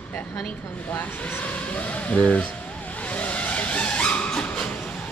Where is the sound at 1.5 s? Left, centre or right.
Left.